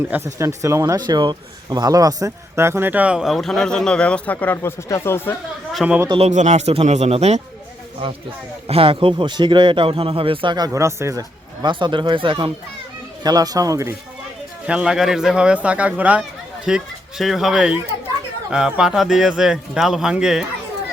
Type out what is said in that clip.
Assistant ছিল মনে হয়, সেও ভালো আছে। তো এখন এটা ওঠানোর জন্য ব্যবস্থা করার প্রচেষ্টা চলছে, সম্ভবত লোকজন আসছে ওঠানোর জন্য, তাই আসতেছে। হ্যাঁ, খুব শীঘ্রই এটা ওঠানো হবে। চাকা ঘোরাচ্ছে, এই যে বাচ্চাদের হয়েছে এখন খেলার সামগ্রী। খেলনা গাড়ির যেভাবে চাকা ঘোরায় ঠিক সেইভাবেই পাটা দিয়ে যে ডাল ভাঙ্গে।